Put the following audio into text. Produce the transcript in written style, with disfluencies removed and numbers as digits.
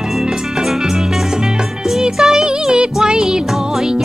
如鸡归来。